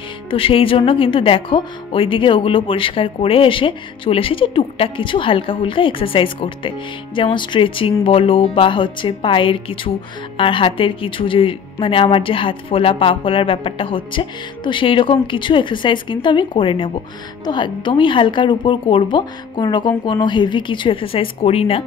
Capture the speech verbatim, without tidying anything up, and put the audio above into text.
তো সেই জন্য কিন্তু দেখো ওইদিকে ওগুলো পরিষ্কার করে এসে চলে এসেছি টুকটাক কিছু হালকা ফুলকা এক্সারসাইজ করতে, যেমন স্ট্রেচিং বলো বা হচ্ছে পায়ের কিছু আর হাতের কিছু, যে মানে আমার যে হাত ফোলা পা ফোলার ব্যাপারটা হচ্ছে, তো সেই রকম কিছু এক্সারসাইজ কিন্তু আমি করে নেব। তো একদমই হালকার উপর করব, কোনো রকম কোনো হেভি কিছু এক্সারসাইজ করি না।